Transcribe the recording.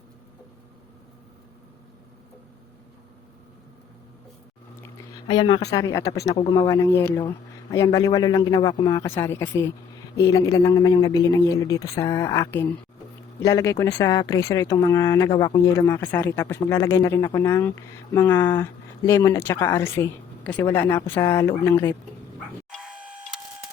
Ayan mga kasari, at tapos na ako gumawa ng yelo. Ayan, baliwalo lang ginawa ko mga kasari kasi ilan-ilan lang naman yung nabili ng yelo dito sa akin. Ilalagay ko na sa freezer itong mga nagawa kong yelo mga kasari. Tapos maglalagay na rin ako ng mga lemon at saka arce kasi wala na ako sa loob ng rep.